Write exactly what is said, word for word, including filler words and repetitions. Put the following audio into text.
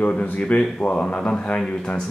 Gördüğünüz gibi bu alanlardan herhangi bir tanesini.